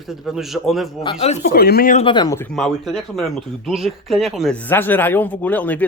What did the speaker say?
Wtedy pewność, że one w łowisku Ale spokojnie, my nie rozmawiamy o tych małych kleniach, rozmawiamy o tych dużych kleniach, one zażerają w ogóle, one.